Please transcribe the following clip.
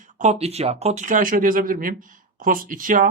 Kot 2A. Kot 2A'yı şöyle yazabilir miyim? Cos 2A.